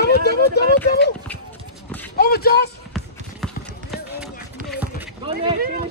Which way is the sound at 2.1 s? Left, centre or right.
Left.